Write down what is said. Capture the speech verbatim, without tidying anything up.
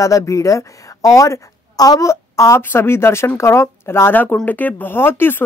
ज़्यादा भीड़ है। और अब आप सभी दर्शन करो राधा कुंड के, बहुत ही।